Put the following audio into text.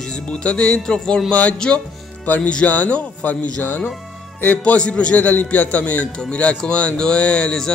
Ci si butta dentro formaggio, parmigiano, e poi si procede all'impiattamento. Mi raccomando, le